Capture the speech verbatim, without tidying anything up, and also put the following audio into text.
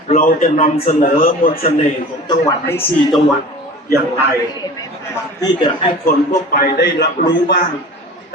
เราจะนำเสนอมนต์เสน่ห์ของจังหวัดทั้งสี่จังหวัดอย่างไร ที่จะให้คนทั่วไปได้รับรู้บ้าง